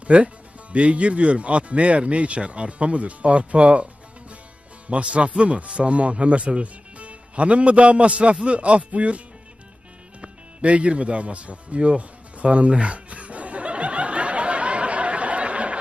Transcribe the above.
He? Beygir diyorum, at ne yer ne içer, arpa mıdır? Arpa, Masraflı mı? Saman, hemen seviyor. Hanım mı daha masraflı, af buyur. Beygir mi daha masraflı? Yok hanımlar.